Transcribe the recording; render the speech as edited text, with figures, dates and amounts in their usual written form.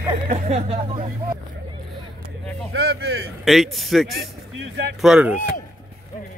8-6 Predators.